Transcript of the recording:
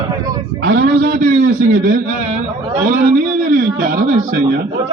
Araba zaten Enes'in idi. Oğlanı niye veriyorsun ki arkadaş sen ya?